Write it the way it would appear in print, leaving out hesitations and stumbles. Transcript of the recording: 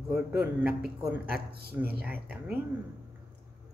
Gordon, napikon at sinilay. Amen.